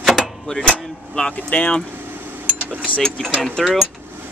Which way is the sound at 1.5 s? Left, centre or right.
Left.